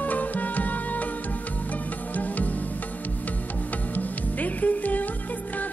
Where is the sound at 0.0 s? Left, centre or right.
Left.